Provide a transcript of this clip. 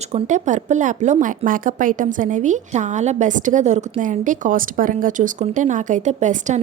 చూసుకుంటే పర్పుల్ యాప్లో makeup items అనేవి చాలా బెస్ట్గా దొరుకుతున్నాయండి. కాస్ట్ పరంగా చూసుకుంటే నాకైతే బెస్ట్.